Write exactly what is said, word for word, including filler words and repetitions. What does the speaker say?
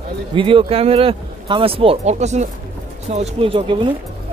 Video kamera hammasi bor. Orqasini shuni ochib qo'yingchi aka buni.